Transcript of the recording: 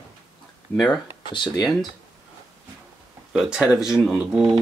Mirror just at the end. Got a television on the wall.